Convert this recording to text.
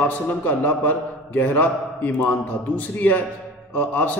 आप सल्लम का अल्लाह पर गहरा ईमान था। दूसरी है आप।